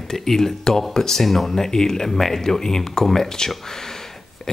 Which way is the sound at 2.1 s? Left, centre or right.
Centre.